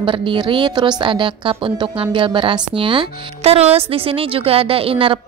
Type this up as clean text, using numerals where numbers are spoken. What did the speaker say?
Berdiri, terus ada cup untuk ngambil berasnya. Terus di sini juga ada inner.